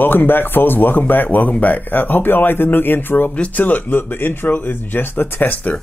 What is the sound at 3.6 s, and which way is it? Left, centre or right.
Speech, left.